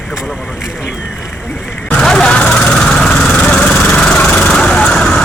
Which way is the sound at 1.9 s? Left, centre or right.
Centre.